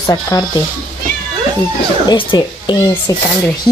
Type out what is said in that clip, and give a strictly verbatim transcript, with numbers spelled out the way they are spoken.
Sacar de este ese cangrejito.